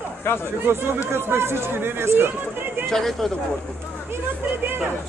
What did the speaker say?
Ще гласуваме като сме всички, не днеска. Чакай той да говори.